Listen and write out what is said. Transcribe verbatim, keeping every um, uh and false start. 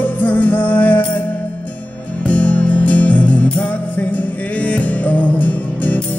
Open my eyes, I know nothing at all.